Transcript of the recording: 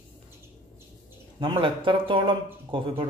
നമ്മൾ എത്രത്തോളം coffee powder